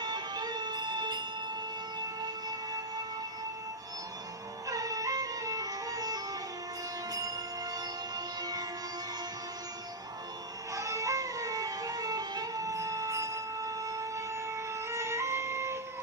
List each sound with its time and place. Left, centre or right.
4.6 s music: right
10.7 s music: right